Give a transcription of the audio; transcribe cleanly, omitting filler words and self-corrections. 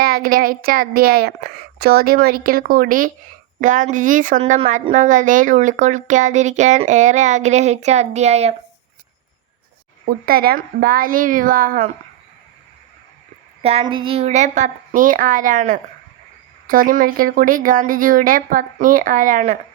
ആഗ്രഹിച്ച അധ്യായം. ചോദ്യം ഒരിക്കൽ കൂടി, ഗാന്ധിജി സ്വന്തം ആത്മകഥയിൽ ഉൾക്കൊള്ളിക്കാതിരിക്കാൻ ഏറെ ആഗ്രഹിച്ച അധ്യായം. ഉത്തരം: ബാല്യവിവാഹം. ഗാന്ധിജിയുടെ പത്നി ആരാണ്? ചോദ്യം ഒരിക്കൽ കൂടി, ഗാന്ധിജിയുടെ പത്നി ആരാണ്?